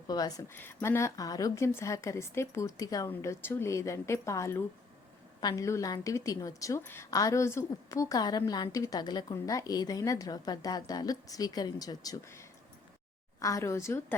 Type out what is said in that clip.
ఉపవాసం. మన ఆరోగ్యం సహకరిస్తే పూర్తిగా ఉండొచ్చు, లేదంటే పాలు, పండ్లు లాంటివి తినొచ్చు. ఆ రోజు ఉప్పు, కారం లాంటివి తగలకుండా ఏదైనా ద్రవ పదార్థాలు స్వీకరించవచ్చు. ఆ రోజు.